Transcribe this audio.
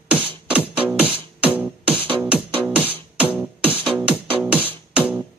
(no speech)